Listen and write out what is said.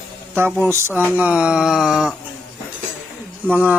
Tapos ang mga